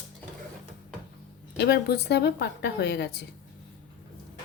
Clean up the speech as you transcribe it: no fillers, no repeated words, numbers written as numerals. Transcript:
এবার বুঝতে হবে পাকটা হয়ে গেছে।